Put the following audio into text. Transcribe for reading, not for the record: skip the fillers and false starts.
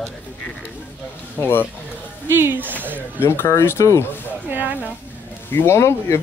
What? These. Them Currys too. Yeah, I know. You want them? If